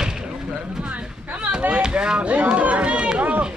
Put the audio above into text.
Come on, babe. Down.